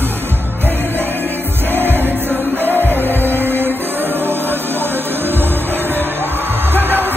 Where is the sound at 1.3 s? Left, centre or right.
Right.